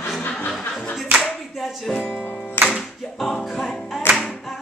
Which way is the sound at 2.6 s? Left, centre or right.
Left.